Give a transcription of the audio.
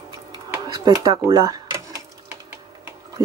Espectacular.